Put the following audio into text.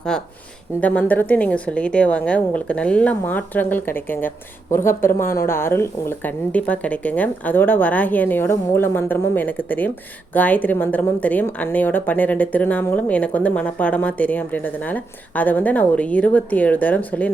இந்த மந்திரத்தையும் நீங்கள் சொல்லிக்கிட்டே வாங்க, உங்களுக்கு நல்ல மாற்றங்கள் கிடைக்குங்க. முருகப்பெருமானோட அருள் உங்களுக்கு கண்டிப்பாக கிடைக்குங்க. அதோட வராகி அன்னையோட மூல மந்திரமும் எனக்கு தெரியும், காயத்ரி மந்திரமும் தெரியும், அன்னையோட 12 திருநாமங்களும் எனக்கு வந்து மனப்பாடமாக தெரியும். அப்படின்றதுனால அதை வந்து நான் ஒரு 27 தரம் சொல்லி.